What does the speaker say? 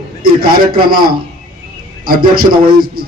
ఈ కార్యక్రమ అధ్యక్షత.